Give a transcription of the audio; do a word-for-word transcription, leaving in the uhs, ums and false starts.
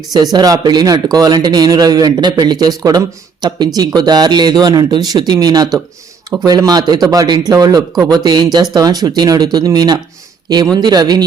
చేశారు. ఆ పెళ్లిని అడ్డుకోవాలంటే నేను రవి వెంటనే పెళ్లి చేసుకోవడం తప్పించి ఇంకో దారి లేదు అని అంటుంది శృతి మీనాతో. ఒకవేళ మా అత్తయ్యతో పాటు ఇంట్లో వాళ్ళు ఒప్పుకోకపోతే ఏం చేస్తావని శృతిని అడుగుతుంది మీనా. ఏముంది, రవిని.